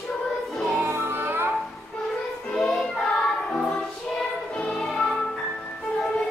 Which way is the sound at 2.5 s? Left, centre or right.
Centre.